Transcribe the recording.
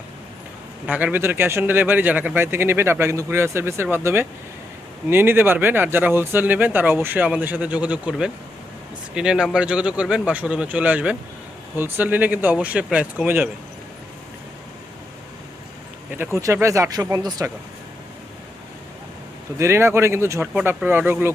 ঢাকার ভিতরে cash on delivery, যারা ঢাকার বাইরে থেকে নেবেন আপনারা কিন্তু কুরিয়ার সার্ভিসের মাধ্যমে নিয়ে নিতে পারবেন। আর যারা হোলসেল নেবেন তারা অবশ্যই আমাদের সাথে যোগাযোগ করবেন, স্ক্রিনের নাম্বারে যোগাযোগ করবেন বা শোরুমে চলে আসবেন। হোলসেল নিলে কিন্তু অবশ্যই প্রাইস কমে যাবে। এটা খুচরা প্রাইস 850 টাকা। তো দেরি না করে কিন্তু ঝটপট আপনারা অর্ডারগুলো।